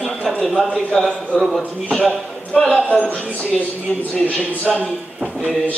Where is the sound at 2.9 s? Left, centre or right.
Left.